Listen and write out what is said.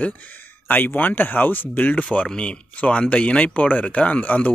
I want a house built for me. So அந்த இணைப்போடு இருக்க அந்த